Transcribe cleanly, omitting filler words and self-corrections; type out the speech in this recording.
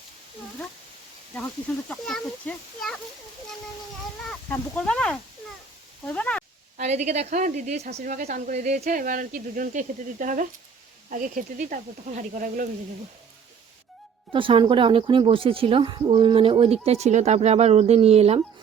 বন্ধুরা দেখো কি সুন্দর চকচক করছে। শ্যাম্পু করবে না? করবে না? আর এদিকে দেখো দিদি শাশুড়ি মাকে স্নান করে দিয়েছে। এবার আর কি দুজনকে খেতে দিতে হবে। আগে খেতে দিই, তারপর তখন হাঁড়ি কড়াগুলো ভেজে নেবো। তো স্নান করে অনেকক্ষণই বসেছিল, মানে ওই দিকটায় ছিল, তারপরে আবার রোদে নিয়ে এলাম।